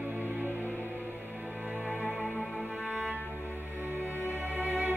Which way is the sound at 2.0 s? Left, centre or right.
Centre.